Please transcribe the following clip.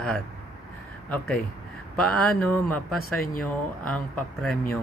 Lahat. Okay. Paano mapasa inyo ang papremyo?